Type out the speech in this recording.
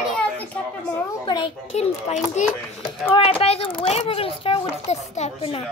I have the Captain Marvel, but I couldn't find it. Alright, by the way, we're going to start with this stuff for now.